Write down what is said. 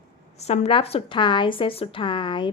สำรับสุดท้ายเซตสุดท้าย